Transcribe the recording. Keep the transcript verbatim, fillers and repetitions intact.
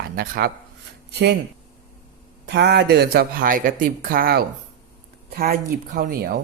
นะครับ เช่น ท่าเดินสะพายกระติบข้าว ท่าหยิบข้าวเหนียว